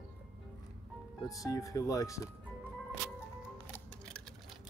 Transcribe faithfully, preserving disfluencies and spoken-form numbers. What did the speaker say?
Let's see if he likes it.